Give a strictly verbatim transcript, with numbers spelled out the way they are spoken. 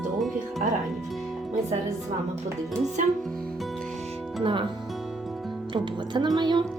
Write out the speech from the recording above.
Довгих аранів. Ми зараз з вами подивимося на роботу на мою.